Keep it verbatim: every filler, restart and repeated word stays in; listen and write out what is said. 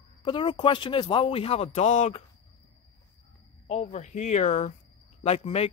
But the real question is, why would we have a dog over here, like make